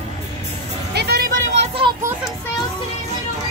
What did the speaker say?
If anybody wants to help pull some sales today, right over